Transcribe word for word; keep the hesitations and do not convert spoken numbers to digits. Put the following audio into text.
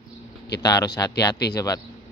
Kita harus hati-hati sobat.